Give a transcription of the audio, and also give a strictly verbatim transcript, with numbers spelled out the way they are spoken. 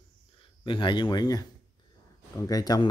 Liên hệ với Nguyễn nha. Còn cây trong.